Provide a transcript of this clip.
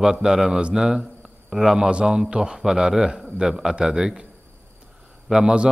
Suhbatlarimizni Ramazon tuhfalari deb atadik. Ramazon.